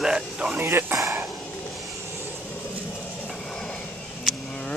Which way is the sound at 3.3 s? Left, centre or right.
Centre.